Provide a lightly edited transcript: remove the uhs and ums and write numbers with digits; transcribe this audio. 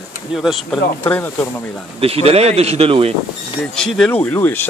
Io adesso prendo un treno e torno a Milano. Decide lei o decide lui? Decide lui, lui sa.